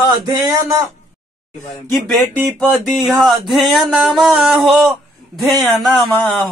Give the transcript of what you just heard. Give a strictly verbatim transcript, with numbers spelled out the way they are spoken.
ध्यान कि बेटी पर दीह ध्यानमा हो, ध्यानमा।